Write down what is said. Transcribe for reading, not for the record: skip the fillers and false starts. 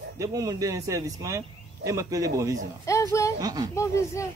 Depi yon moun bezwen sèvis mwen, e mwen k rele Bon Vizyon. E vre? Bon Vizyon.